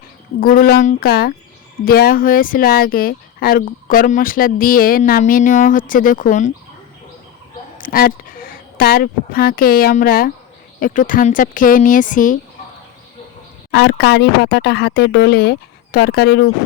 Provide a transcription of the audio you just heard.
গুঁড়ো লঙ্কা দেওয়া হয়েছিল আগে, আর গরম মশলা দিয়ে নামিয়ে নেওয়া হচ্ছে দেখুন। আর তার ফাঁকে আমরা একটু থামস আপ খেয়ে নিয়েছি। আর কারি পাতাটা হাতে ডলে তরকারির।